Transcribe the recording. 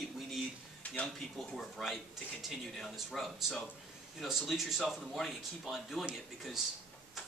We need young people who are bright to continue down this road. So, salute yourself in the morning and keep on doing it, because